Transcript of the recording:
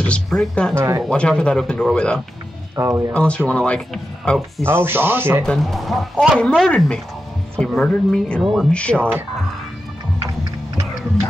Just break that table. Watch out for that open doorway, though. Oh, yeah. Unless we want to, like... Oh, he saw something. Oh, he murdered me! He murdered me in one shot.